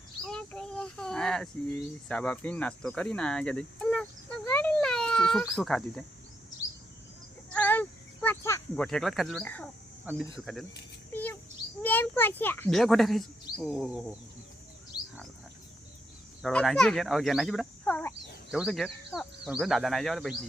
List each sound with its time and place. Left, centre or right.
0.3 s a sound: centre
2.0 s speech: centre
7.5 s a sound: centre
10.1 s speech: centre
11.1 s bird: centre
11.8 s a child's voice: centre
16.4 s speech: centre